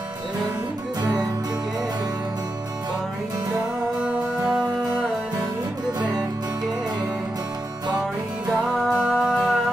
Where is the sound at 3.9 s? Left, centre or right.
Centre.